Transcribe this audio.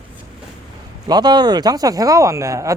라다를 장착해가 왔네.